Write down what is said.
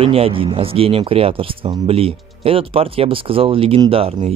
Не один, а с гением креаторства, Бли. Этот парт, я бы сказал, легендарный.